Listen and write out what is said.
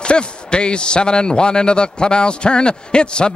57-1 into the clubhouse turn. It's a